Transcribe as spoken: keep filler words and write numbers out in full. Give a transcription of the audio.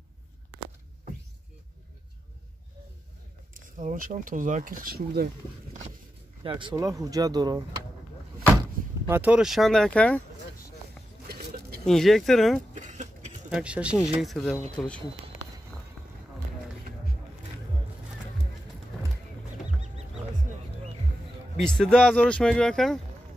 Салоншам тозаки хушрӯ буда. Яксола ҳуҷҷат дора. Мотораш чанд ака? Инжектор, як шаш инжектор да мотораш. Бисту ду ҳазораш мегӯ ака?